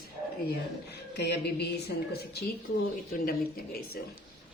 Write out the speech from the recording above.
Ayan. Kaya bibihisan ko si Chico. Itong damit niya, guys. Oh.